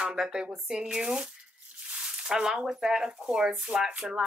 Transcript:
that they will send you. Along with that, of course, lots and lots.